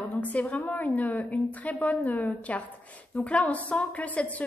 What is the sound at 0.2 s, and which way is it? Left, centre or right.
A woman's voice, left.